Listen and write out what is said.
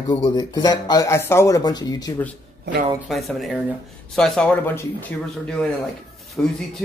Googled it because I saw what a bunch of YouTubers. Hold on, I'll explain something to Aaron now. So I saw what a bunch of YouTubers were doing and like FouseyTube.